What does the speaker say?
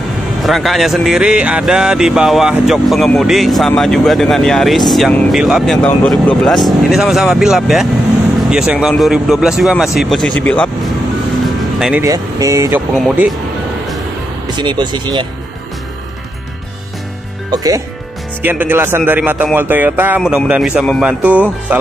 Rangkanya sendiri ada di bawah jok pengemudi, sama juga dengan Yaris yang build up yang tahun 2012. Ini sama-sama build up ya. Vios yang tahun 2012 juga masih posisi build up. Nah ini dia, ini jok pengemudi. Di sini posisinya. Oke, sekian penjelasan dari Mata Mual Toyota. Mudah-mudahan bisa membantu.